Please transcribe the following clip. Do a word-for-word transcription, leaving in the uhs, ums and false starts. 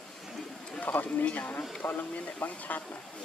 ថតនេះហាថតឡើងមានអ្នកបាំងឆាត់ណា។